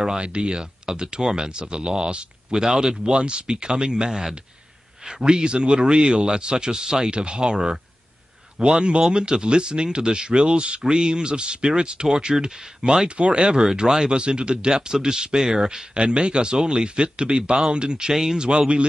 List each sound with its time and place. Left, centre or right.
0.2 s speech: right
2.5 s speech: centre
7.1 s speech: right
13.1 s speech: right
13.8 s speech: centre
14.1 s speech: right
16.0 s speech: right
18.1 s speech: centre